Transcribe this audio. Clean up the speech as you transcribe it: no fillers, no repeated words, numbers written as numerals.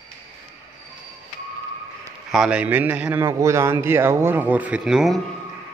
على يميننا هنا موجود عندي أول غرفة نوم.